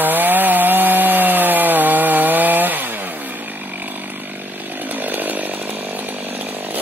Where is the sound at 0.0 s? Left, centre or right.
Right.